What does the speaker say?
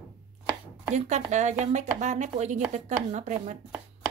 យើងកាត់យ៉ាងម៉េចក៏បានដែរ ពួកយើងយកទៅកិនណោះប្រិមិត្ត។